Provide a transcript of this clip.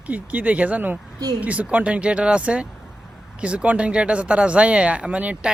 কি কি দেখে জানো? কিছু কন্টেন্ট ক্রিয়েটার আছে, তারা যায় মানে।